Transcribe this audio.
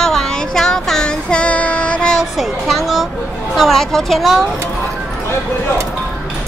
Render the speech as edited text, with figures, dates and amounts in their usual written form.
玩消防车，它有水枪哦。那我来投钱喽。